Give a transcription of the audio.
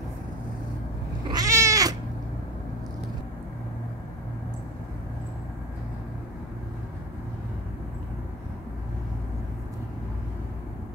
(no speech)